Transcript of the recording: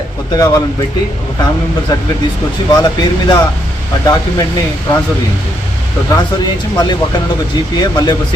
కొత్తగా వాళ్ళని పెట్టి ఒక family member certificate తీసుకొచ్చి వాళ్ళ పేరు మీద ఆ డాక్యుమెంట్ని ట్రాన్స్ఫర్ చేయించి, సో ట్రాన్స్ఫర్ చేయించి మళ్ళీ పక్క నుండి ఒక జీపీఏ, మళ్ళీ ఒక.